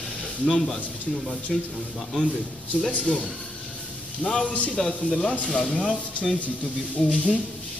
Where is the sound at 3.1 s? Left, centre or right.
Centre.